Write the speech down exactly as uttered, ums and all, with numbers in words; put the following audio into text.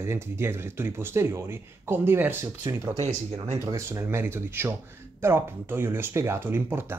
I denti di dietro, i settori posteriori, con diverse opzioni protesiche, non entro adesso nel merito di ciò, però appunto io le ho spiegato l'importanza.